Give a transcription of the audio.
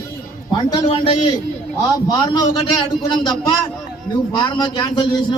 పంటలు పండాయి. ఆ ఫార్మా ఒకటే అడుగుకున్నాం తప్ప నువ్వు ఫార్మా క్యాన్సిల్ చేసిన.